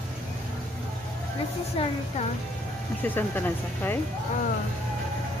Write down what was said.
Nasi Santa. Si Santa nagsakay? Oo.